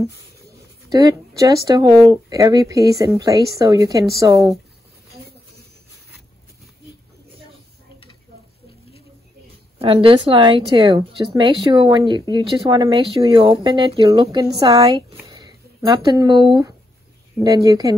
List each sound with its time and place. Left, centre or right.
0.8 s a woman's voice: centre
9.8 s a woman's voice: centre